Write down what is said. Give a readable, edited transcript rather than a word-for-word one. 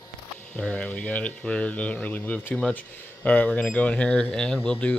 Alright, we got it to where it doesn't really move too much. Alright, we're going to go in here and we'll do